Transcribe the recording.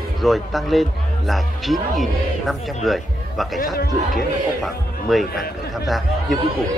rồi tăng lên là 9.500 người và cảnh sát dự kiến có khoảng 10.000 người tham gia, nhưng cuối cùng.